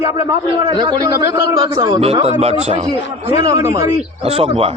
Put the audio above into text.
રેકોર્ડિંગના બે ત્રણ બાદશાહ. બે ત્રણ બાદશાહ. શું નામ તમારું? અશોકભા.